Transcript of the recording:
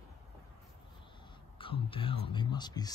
Come down. They must be.